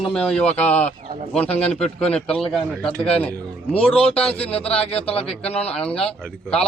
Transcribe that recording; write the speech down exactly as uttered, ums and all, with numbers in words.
మేము ఈ ఒక గుంటం కానీ పెట్టుకొని పిల్లలు కానీ పెద్ద కానీ మూడు రోజుల టాన్సి నిద్ర ఆగేతలకు ఇక్కడ అనగా.